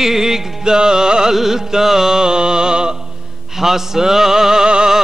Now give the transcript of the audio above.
הגדלת חסד.